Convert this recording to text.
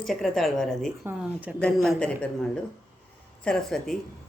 చక్రతాళ్వారు అది. ధన్వంతరి పెరుమాళ్ళు, సరస్వతి.